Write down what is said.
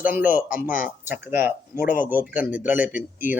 అమ్మ చక్కగా మూడవ గోపికను నిద్రలేపింది.